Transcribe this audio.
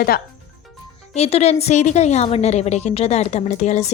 இத்துடன் செய்திகள் யாவும் நிறைவடைகின்றது. அடுத்த மணித்தியால.